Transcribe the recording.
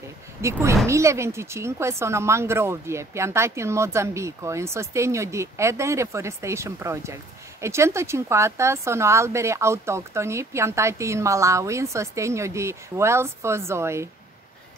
Di cui 1025 sono mangrovie piantate in Mozambico in sostegno di Eden Reforestation Project e 150 sono alberi autoctoni piantati in Malawi in sostegno di Wells for Zoe.